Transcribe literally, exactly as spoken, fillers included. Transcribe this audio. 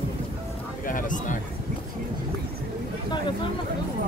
I think I had a snack.